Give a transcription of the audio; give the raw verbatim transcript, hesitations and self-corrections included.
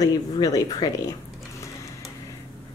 Really, really pretty.